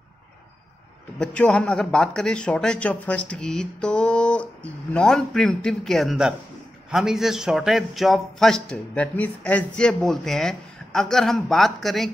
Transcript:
तो बच्चों, हम अगर बात करें shortest job first की, तो नॉन प्रीएम्प्टिव के अंदर हम इसे shortest job first, that means SJF बोलते हैं। अगर हम बात करें।